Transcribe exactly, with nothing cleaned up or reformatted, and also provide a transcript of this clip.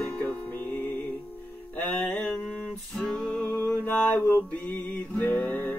Think of me, and soon I will be there.